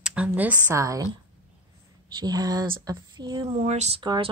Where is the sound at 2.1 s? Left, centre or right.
Centre.